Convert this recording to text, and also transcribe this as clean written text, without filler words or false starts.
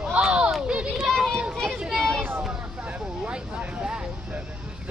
Oh, did you got him? Take his base. Right in the back.